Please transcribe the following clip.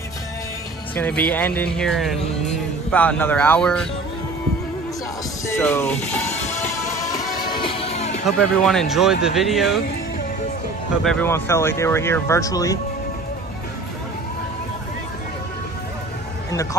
It's gonna be ending here in about another hour. So, hope everyone enjoyed the video. Hope everyone felt like they were here virtually. In the car.